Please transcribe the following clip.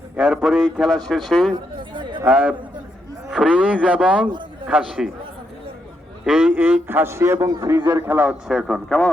এরপরে এই খেলা শেষে ফ্রিজ এবং খাসি, এই খাসি এবং ফ্রিজের খেলা হচ্ছে এখন, কেমন?